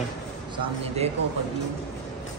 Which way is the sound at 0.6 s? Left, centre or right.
Centre.